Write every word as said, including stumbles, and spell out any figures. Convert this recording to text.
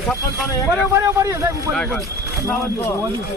છપ્પનસો ને એક. બરે બરે બરે સાહેબ, ઉપર. અઠાવનસો.